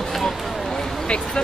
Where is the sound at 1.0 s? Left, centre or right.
Left.